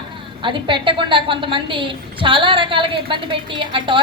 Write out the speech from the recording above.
అది పెట్టకుండా కొంతమంది చాలా రకాలుగా ఇబ్బంది పెట్టి ఆ.